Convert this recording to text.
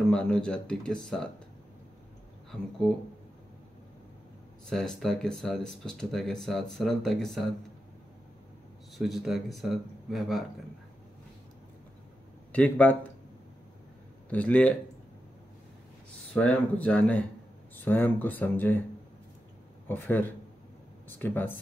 मानव जाति के साथ हमको सहजता के साथ, स्पष्टता के साथ, सरलता के साथ, सूझता के साथ व्यवहार करना है। ठीक बात। तो इसलिए स्वयं को जाने, स्वयं को समझे और फिर उसके बाद।